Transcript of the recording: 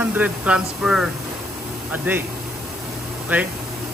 100 transfer a day. Okay?